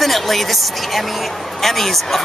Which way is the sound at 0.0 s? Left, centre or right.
Centre.